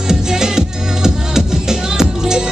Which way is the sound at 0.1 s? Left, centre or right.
Centre.